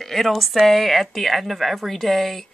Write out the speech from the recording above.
It'll say at the end of every day,